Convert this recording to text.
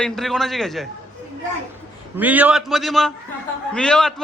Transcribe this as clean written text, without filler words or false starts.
Entry कोणाची घ्यायची आहे? मी येऊ आतमध्ये, मग मी येऊ आतमध्ये.